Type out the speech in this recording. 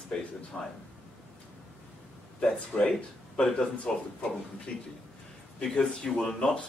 Space and time. That's great, but it doesn't solve the problem completely, because you will not